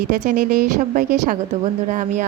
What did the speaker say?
রীতা চ্যানেলে সবাইকে স্বাগত। বন্ধুরা, আমি